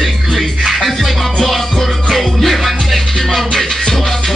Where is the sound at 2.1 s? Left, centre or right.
Centre.